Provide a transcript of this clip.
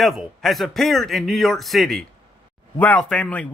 Devil has appeared in New York City. Wow, family.